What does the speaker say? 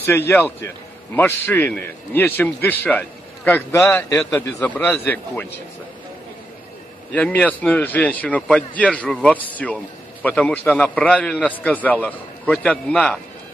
Всей Ялте машины, нечем дышать. Когда это безобразие кончится? Я местную женщину поддерживаю во всем, потому что она правильно сказала, хоть одна.